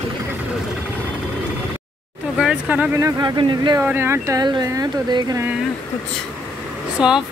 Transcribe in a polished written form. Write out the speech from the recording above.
तो गाइस खाना पीना खा के निकले और यहाँ टहल रहे हैं, तो देख रहे हैं कुछ शॉप।